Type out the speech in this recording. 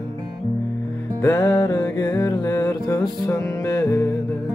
Дәрігерлер түсінбеді.